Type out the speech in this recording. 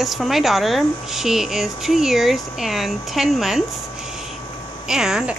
This for my daughter. She is 2 years and 10 months, and